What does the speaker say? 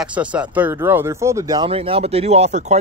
Access that third row. They're folded down right now, but they do offer quite